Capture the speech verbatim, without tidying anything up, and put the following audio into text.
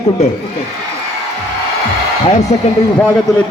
ഉണ്ട്. Higher secondary വിഭാഗത്തിലെ.